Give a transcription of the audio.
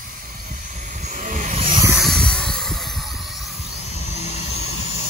(no speech)